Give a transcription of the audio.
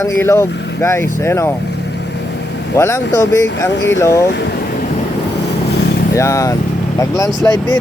Ang ilog, guys, ayan o. Walang tubig ang ilog. Ayan. Nag-landslide dito.